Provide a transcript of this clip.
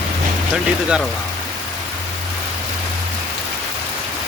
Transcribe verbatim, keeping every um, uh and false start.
थंडीत गारवा.